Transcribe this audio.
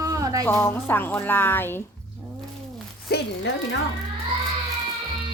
ได้ ของสั่งออนไลน์ โอ้ สิ้นเด้อพี่น้อง